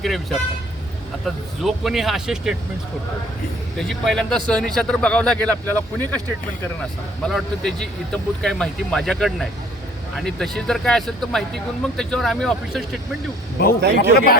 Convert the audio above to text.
प्रतिक्रिया विचारतात. आता जो कोणी हा असे स्टेटमेंट्स करतो, त्याची पहिल्यांदा सहनिशा तर बघावं लागेल आपल्याला, कुणी का स्टेटमेंट करणं असावं. मला वाटतं त्याची इतंभूत काही माहिती माझ्याकडं नाही आणि तशी जर काय असेल तर माहिती घेऊन मग त्याच्यावर आम्ही ऑफिशियल स्टेटमेंट देऊ.